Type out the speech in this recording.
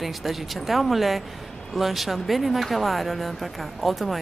Frente da gente. Até uma mulher lanchando bem ali naquela área, olhando pra cá. Olha o tamanho.